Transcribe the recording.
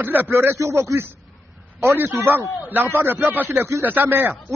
Train de pleurer sur vos cuisses. On dit souvent, l'enfant ne pleure pas sur les cuisses de sa mère.